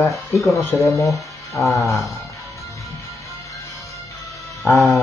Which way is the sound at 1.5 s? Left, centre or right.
Left.